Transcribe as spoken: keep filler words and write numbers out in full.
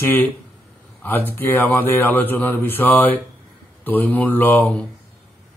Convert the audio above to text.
আজকে আমাদের আলোচনার বিষয় তৈমুর লং।